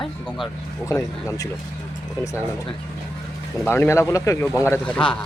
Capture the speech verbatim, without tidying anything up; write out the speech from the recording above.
গঙ্গার ওখানে নাম ছিল, ওখানে স্নান। ওখানে। মানে বারুণী মেলা উপলক্ষে কেউ গঙ্গারাতে ঘাটে। হ্যাঁ হ্যাঁ।